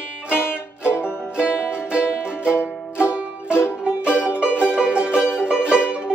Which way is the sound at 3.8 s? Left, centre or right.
Right.